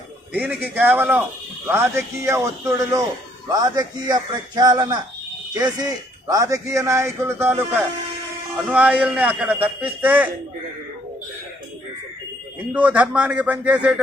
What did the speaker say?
దీనికి కేవలం రాజకీయ ఒత్తిడులు, రాజకీయ ప్రక్షాళన చేసి రాజకీయ నాయకుల తాలూకా అనుయాయుల్ని అక్కడ తప్పిస్తే హిందూ ధర్మానికి పనిచేసే.